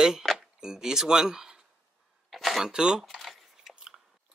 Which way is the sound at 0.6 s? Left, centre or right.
Centre.